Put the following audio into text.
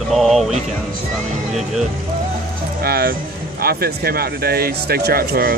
The ball all weekend. I mean, we did good. Offense came out today, staked you out to a